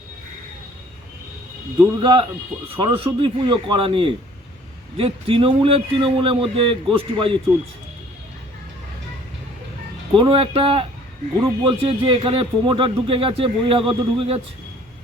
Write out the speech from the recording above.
দুর্গা সরস্বতী পুজো করা নিয়ে যে তৃণমূলের মধ্যে গোষ্ঠীবাজি চলছে, কোনো একটা গ্রুপ বলছে যে এখানে প্রমোটার ঢুকে গেছে, বহিরাগত ঢুকে গেছে।